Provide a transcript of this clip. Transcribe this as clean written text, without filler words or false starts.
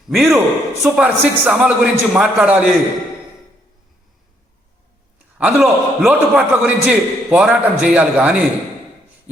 మీరు సూపర్ 6 అమలు గురించి మాట్లాడాలి, అందులో లోటుపాట్ల గురించి పోరాటం చేయాలి. కానీ